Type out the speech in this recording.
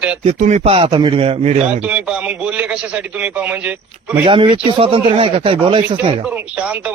ते तुम्ही पहा आता मीडियामध्ये. काय तुम्ही पहा, मग बोलले कशासाठी तुम्ही पहा म्हणजे? म्हणजे आम्ही व्यक्ती स्वातंत्र्य नाही का? काही बोलायचंच नाही का? विचार करून शांत.